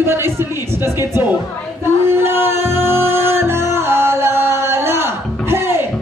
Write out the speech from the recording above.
Übernächste Lied, das geht so. La, la, la, la, hey!